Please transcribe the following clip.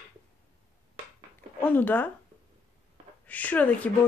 Onu da şuradaki boş